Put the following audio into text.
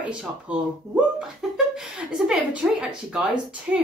Shop haul. Whoop! It's a bit of a treat actually, guys. Two